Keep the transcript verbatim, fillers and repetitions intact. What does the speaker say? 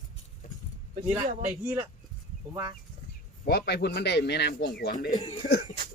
นี่ละได้ที่ละ ผมว่า บอกว่าไปพุ่นมันได้แม่น้ำกว้างขวางเด้